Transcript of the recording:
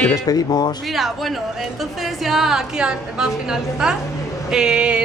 Te despedimos. Mira, bueno, entonces ya aquí va a finalizar.